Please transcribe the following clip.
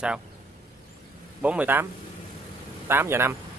Sao? 48, 8 và 5.